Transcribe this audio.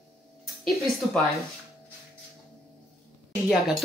И приступаю. Я готова.